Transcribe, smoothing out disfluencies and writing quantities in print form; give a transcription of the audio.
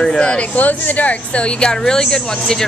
Said it glows in the dark, so you got a really good one because you did.